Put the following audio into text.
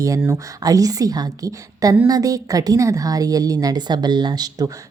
ಅಳಿಸಿ ಹಾಕಿ ತನ್ನದೇ ಕಠಿಣ ದಾರಿಯಲ್ಲಿ ನಡೆಸಬಲ್ಲಷ್ಟು.